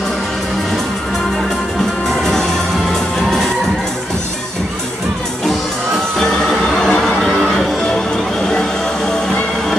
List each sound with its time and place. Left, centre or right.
2.0 s music: centre
6.1 s music: centre